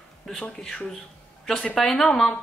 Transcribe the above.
200 quelque chose. Genre c'est pas énorme hein.